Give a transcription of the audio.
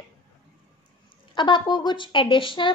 अब आपको कुछ एडिशनल